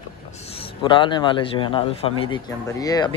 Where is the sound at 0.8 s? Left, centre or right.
Centre.